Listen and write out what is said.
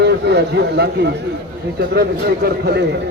Shri Ajit Langi, Shri Chandrashekhar Thale.